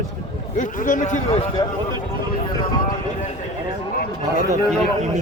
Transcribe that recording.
312 lira işte. Arada biri 1.